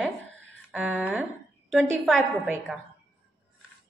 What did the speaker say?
है 25 रुपये का।